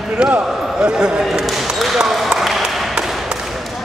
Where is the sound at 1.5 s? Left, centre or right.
Centre.